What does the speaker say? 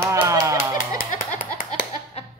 Wow.